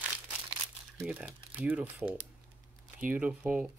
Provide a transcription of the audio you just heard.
Look at that beautiful, beautiful